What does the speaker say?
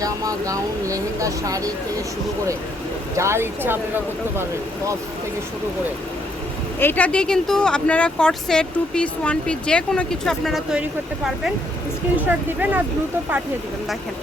জামা, গাউন, লেহেঙ্গা, শাড়ি থেকে শুরু করে যা ইচ্ছা আপনারা করতে পারবেন, টপস থেকে শুরু করে। এইটা দিয়ে কিন্তু আপনারা কট set, 2 piece, 1 piece যে কোনো কিছু আপনারা তৈরি করতে পারবেন। স্ক্রিনশট দিবেন আর দ্রুত পাঠিয়ে দিবেন। দেখেন।